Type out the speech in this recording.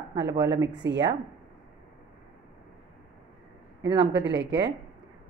നല്ലപോലെ മിക്സ് ചെയ്യാം. ഇനി നമുക്കിതിലേക്ക്